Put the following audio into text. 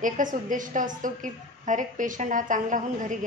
एकच उद्दिष्ट असतो की हर एक पेशंट हा चांगला होऊन घरी.